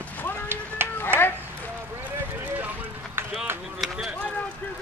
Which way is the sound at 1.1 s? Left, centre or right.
Right.